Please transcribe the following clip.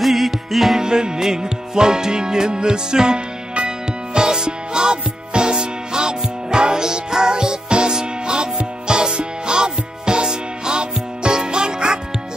The evening, floating in the soup. Fish heads, fish heads, roly-poly fish heads, fish heads, fish heads, eat them up.